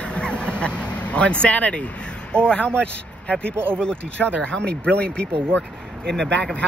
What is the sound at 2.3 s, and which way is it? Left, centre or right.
Speech, left.